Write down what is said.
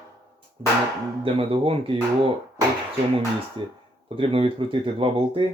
Для медогонки його от в цьому місці. Потрібно відкрутити два болти.